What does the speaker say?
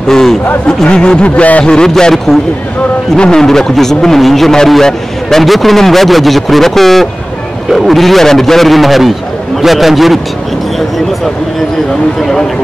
Ibi bintu byahereye ryari ku ino nkundura kugeza ubwo umuntu yinjiyemo hariya? Bambwiye ko no mu bagerageje kureba ko ririya bandi ryaba ririmo hariya, byatangiye bite? Yagiyemo saa 12 za mu gitondo abanje.